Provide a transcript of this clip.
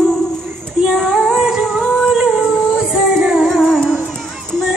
या रो लूं जरा।